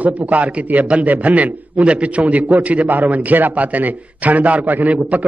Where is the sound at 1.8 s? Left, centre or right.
Right.